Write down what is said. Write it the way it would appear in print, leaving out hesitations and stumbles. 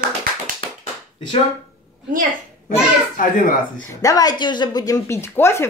Еще? Нет. Есть. Один раз еще. Давайте уже будем пить кофе.